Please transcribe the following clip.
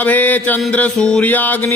Chandra Suryagni.